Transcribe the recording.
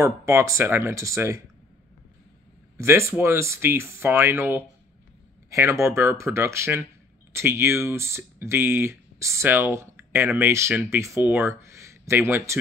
Or box set, I meant to say. This was the final Hanna-Barbera production to use the cel animation before they went to